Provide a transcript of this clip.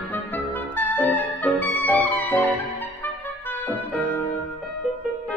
(no speech)